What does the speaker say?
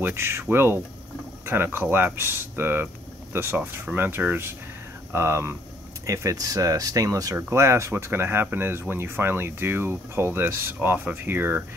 Which will kind of collapse the soft fermenters. If it's stainless or glass, what's going to happen is when you finally do pull this off of here,